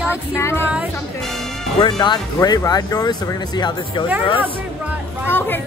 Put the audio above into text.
Galaxy ride. Something. We're not great ride goers, so we're going to see how this goes for us. Great ride. Okay.